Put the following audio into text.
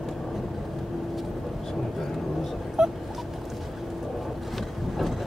Someone got.